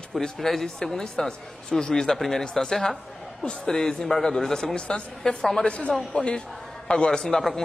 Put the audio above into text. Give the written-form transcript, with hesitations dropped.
Por isso que já existe segunda instância. Se o juiz da primeira instância errar, os três desembargadores da segunda instância reformam a decisão, corrigem. Agora, se não dá para